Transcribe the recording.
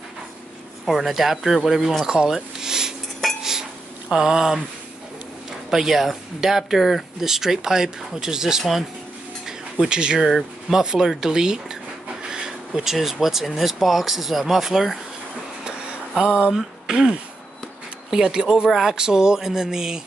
Or an adapter, whatever you want to call it. But yeah, adapter, the straight pipe, which is this one, which is your muffler delete, which is what's in this box, is a muffler. You got the over axle and then the